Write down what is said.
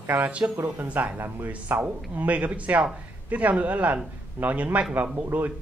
Camera trước có độ phân giải là 16 megapixel. Tiếp theo nữa là nó nhấn mạnh vào bộ đôi.